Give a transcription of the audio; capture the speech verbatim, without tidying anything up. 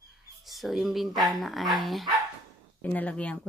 So, yung bintana ay pinalagyan ko.